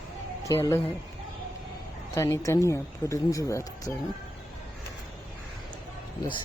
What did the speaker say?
கிளை தனித்தனியாக பிரிஞ்சு வருது. இந்த.